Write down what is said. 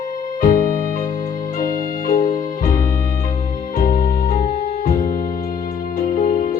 (no speech)